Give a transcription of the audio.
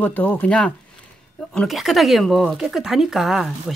것도 그냥 오늘 깨끗하게 뭐 깨끗하니까 뭐.